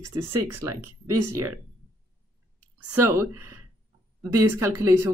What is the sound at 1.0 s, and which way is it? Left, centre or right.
Speech, centre.